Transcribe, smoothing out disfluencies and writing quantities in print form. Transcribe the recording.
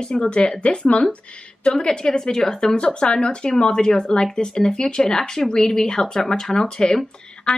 Single day this month. Don't forget to give this video a thumbs up so I know to do more videos like this in the future, and it actually really, really helps out my channel too. And